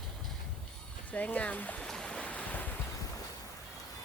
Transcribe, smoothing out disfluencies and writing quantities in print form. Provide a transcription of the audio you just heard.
สวยงาม